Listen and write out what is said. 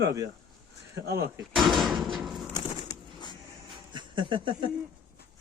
Abi ya. Al bakayım.